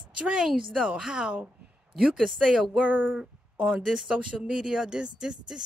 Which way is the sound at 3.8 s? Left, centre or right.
Centre.